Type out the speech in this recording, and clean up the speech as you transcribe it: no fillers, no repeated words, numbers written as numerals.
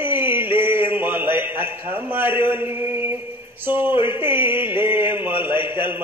मलाई आँखा मार्यो नि, सोल्टीले मलाई जालमा।